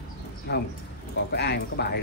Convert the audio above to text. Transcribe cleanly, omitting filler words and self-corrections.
Không? Còn có ai mà có bài.